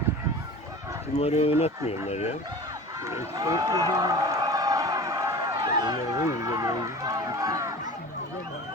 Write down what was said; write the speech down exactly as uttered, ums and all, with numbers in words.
İki numarayı oynatmıyorlar ya. Onların en güzel oyuncusu iki.